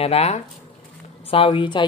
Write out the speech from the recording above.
Merah, sawi,